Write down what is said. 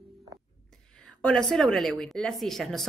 Hola, soy Laura Lewin. Las sillas no son